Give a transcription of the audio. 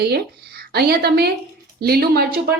લઈએ. અહીંયા તમે લીલું મરચું પણ